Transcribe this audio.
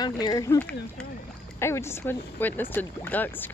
Down here. I just witnessed a duck.